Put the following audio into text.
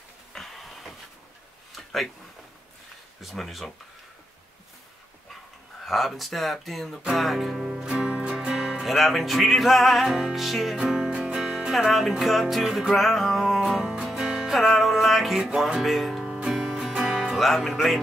Hey, this is my new song. I've been stabbed in the back, and I've been treated like shit, and I've been cut to the ground, and I don't like it one bit. Well, I've been blamed.